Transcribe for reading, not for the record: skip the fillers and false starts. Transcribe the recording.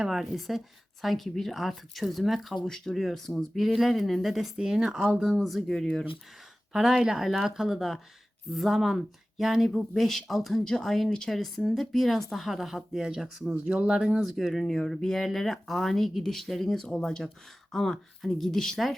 Var ise sanki bir artık çözüme kavuşturuyorsunuz. Birilerinin de desteğini aldığınızı görüyorum. Parayla alakalı da zaman, yani bu 5-6. Ayın içerisinde biraz daha rahatlayacaksınız. Yollarınız görünüyor. Bir yerlere ani gidişleriniz olacak. Ama hani gidişler